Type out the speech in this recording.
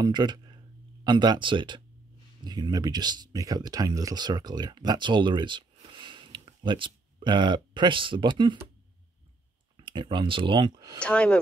100, and that's it. You can maybe just make out the tiny little circle there. That's all there is. Let's press the button. It runs along. Timer.